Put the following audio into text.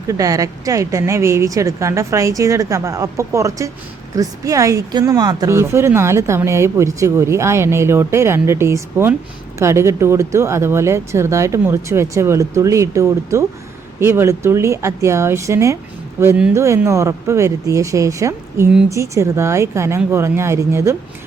ഡയറക്റ്റായിട്ട് തന്നെ വേവിച്ചെടുക്കാണ്ട് ഫ്രൈ ചെയ്തെടുക്കാം. അപ്പോൾ കുറച്ച് ക്രിസ്പി ആയിരിക്കുമെന്ന് മാത്രം. ബീഫ് ഒരു 4 തവണയായി പൊരിച്ച് കോരി ആ എണ്ണയിലോട്ട് 2 ടീസ്പൂൺ കടുക് ഇട്ട് കൊടുത്തു. അതുപോലെ ചെറുതായിട്ട് മുറിച്ച് വെച്ച വെളുത്തുള്ളി ഇട്ട് കൊടുത്തു. ഈ വെളുത്തുള്ളി അത്യാവശ്യത്തിന് വെന്തു എന്ന് ഉറപ്പ് വരുത്തിയ ശേഷം ഇഞ്ചി ചെറുതായി കനം കുറഞ്ഞ അരിഞ്ഞതും.